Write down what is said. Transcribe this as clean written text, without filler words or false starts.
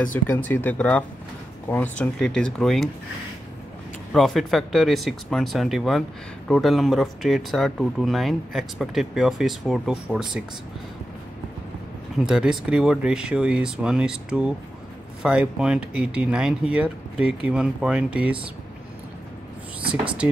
As you can see the graph, constantly it is growing. Profit factor is 6.71. Total number of trades are 229. Expected payoff is 4246. The risk reward ratio is 1:5.89 here. Break even point is 16.